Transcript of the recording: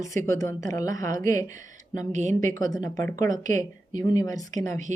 ಸಿಗೋದು ಅಂತಾರಲ್ಲ, ಹಾಗೆ ನಮ್ಗೆ ಏನು ಬೇಕೋ ಅದನ್ನು ಪಡ್ಕೊಳ್ಳೋಕ್ಕೆ ಯೂನಿವರ್ಸ್ಗೆ ನಾವು.